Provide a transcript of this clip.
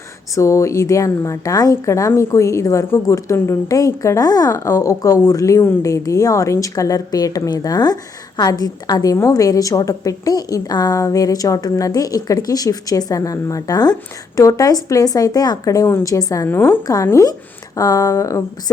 So ఇదే అన్నమాట. ఇక్కడ మీకు ఇదివరకు గుర్తుండుంటే ఇక్కడ ఒక ఉర్లి ఉండేది ఆరెంజ్ కలర్ పీట మీద. అదేమో వేరే చోటకు పెట్టి వేరే చోట ఉన్నది ఇక్కడికి షిఫ్ట్ చేశాను అనమాట. టోటాయిస్ ప్లేస్ అయితే అక్కడే ఉంచేసాను, కానీ.